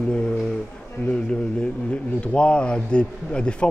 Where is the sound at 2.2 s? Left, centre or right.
Centre.